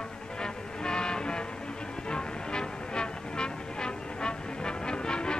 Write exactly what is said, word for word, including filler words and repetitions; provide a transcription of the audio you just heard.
(no speech)